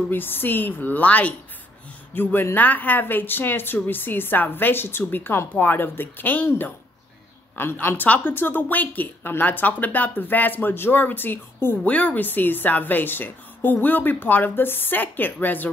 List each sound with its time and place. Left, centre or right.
0.1 s a woman's voice: left